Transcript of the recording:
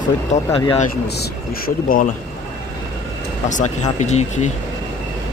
Foi top a viagem, moço. Foi show de bola. Passar aqui rapidinho aqui.